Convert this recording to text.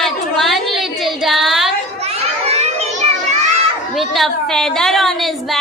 One little duck with a feather on his back.